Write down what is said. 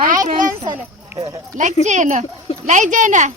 Hi friends, like చేయను, like చేయను.